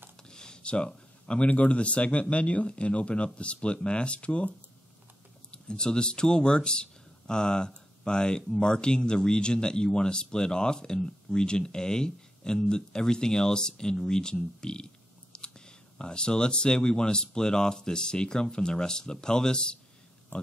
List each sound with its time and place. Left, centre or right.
0.3 s speech: centre
5.5 s speech: left